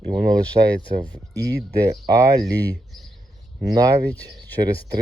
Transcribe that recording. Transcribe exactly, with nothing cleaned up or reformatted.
І воно лишається в ідеалі навіть через три.